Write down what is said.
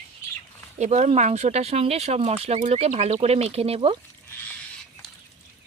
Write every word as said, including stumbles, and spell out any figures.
এবার মাংসটার সঙ্গে সব মশলাগুলোকে ভালো করে মেখে নেব।